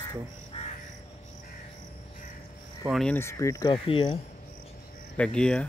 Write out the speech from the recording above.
پانی نی سپیڈ کافی ہے، لگی ہے۔